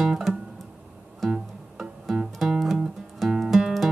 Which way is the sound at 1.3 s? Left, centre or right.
Centre.